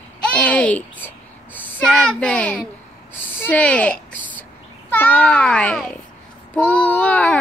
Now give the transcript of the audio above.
8, 7, 6, 5, 4.